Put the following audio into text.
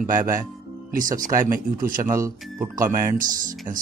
Bye bye. Please subscribe my YouTube channel, put comments and